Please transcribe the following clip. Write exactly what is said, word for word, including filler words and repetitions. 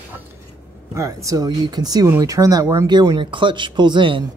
All right, so you can see when we turn that worm gear, when your clutch pulls in,